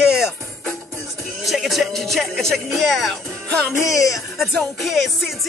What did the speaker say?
Yeah. Check it, check, check, check, check me out. I'm here. I don't care. Sit.